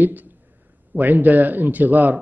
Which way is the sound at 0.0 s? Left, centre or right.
Right.